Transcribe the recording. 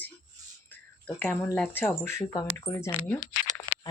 তো কেমন লাগছে অবশ্যই কমেন্ট করে জানিও।